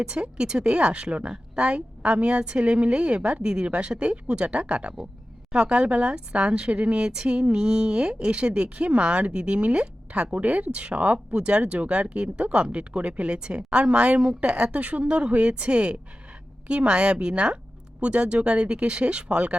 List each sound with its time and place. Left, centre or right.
0.0 s a woman's voice: centre